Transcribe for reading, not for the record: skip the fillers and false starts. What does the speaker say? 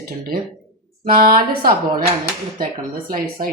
4 സബോളയാണ് എടുത്തേക്കുന്നത് സ്ലൈസായി.